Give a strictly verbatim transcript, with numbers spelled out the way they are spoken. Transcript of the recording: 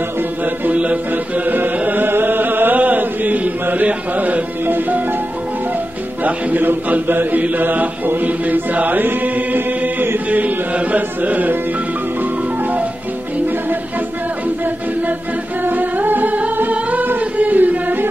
ذات اللفتات المرحات، تحمل القلب إلى حلم سعيد الهمسات. إنها الحسناء ذات اللفتات.